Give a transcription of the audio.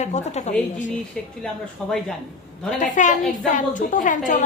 কত টাকা বিল আসে? এই জিনিস অ্যাকচুয়ালি আমরা সবাই জানি। ধরেন একটা একটা ফ্যান, ছোট ফ্যান।